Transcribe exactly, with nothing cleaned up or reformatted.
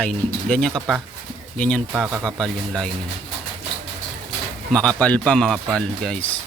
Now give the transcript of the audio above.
Lining. Ganyan ka pa. Ganyan pa kakapal yung lining. Makapal pa, makapal guys.